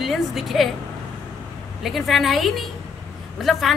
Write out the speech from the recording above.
Millions दिखे, लेकिन fan है ही नहीं। मतलब फैन।